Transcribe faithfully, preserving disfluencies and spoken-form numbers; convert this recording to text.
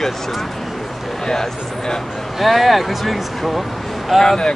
Yeah, yeah, yeah. Costa Rica's cool. Um,